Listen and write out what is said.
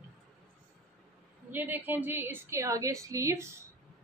ये देखें जी इसके आगे स्लीव्स।